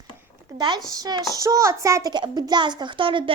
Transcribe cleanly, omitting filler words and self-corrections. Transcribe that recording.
Так, далі, що це таке? Будь ласка, хто розбере?